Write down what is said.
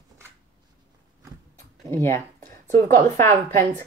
Yeah. So we've got the Five of Pentacles.